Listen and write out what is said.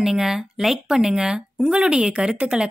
பண்ணுங்க, லைக் பண்ணுங்க, உங்களுடைய கருத்துக்களை.